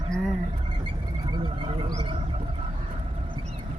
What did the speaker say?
হ্যাঁ।